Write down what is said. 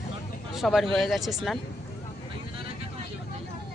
সবার হয়ে গেছে স্নান।